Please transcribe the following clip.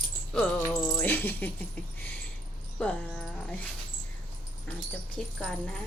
โอ้ย บาย จบคลิปก่อนนะ